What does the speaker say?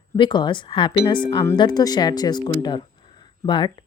Because happiness అందరితో share చేసుకుంటారు, but.